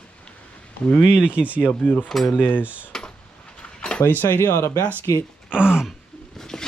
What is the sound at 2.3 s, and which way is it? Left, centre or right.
Speech, left.